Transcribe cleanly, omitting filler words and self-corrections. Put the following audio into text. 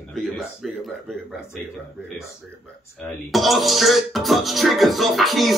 Bring it back, bring it back, bring it back, bring it back, bring it back, bring it back. It's early. Off straight, touch triggers off keys.